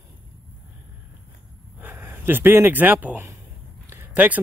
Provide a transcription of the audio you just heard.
Just be an example. Take some